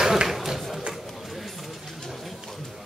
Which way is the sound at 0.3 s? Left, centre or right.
Centre.